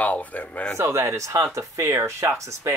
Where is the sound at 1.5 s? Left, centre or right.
Right.